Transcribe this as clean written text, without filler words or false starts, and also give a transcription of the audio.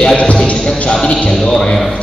Le altre specie cacciabili, che allora erano